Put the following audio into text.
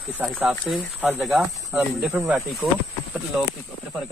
इस हिसाब से हर जगह डिफरेंट वैरायटी को लोग प्रेफर।